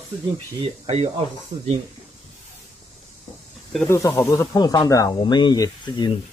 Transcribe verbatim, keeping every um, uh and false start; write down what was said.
四斤皮，还有二十四斤，这个都是好多是碰伤的，我们也自己。